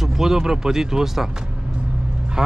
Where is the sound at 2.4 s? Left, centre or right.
Centre.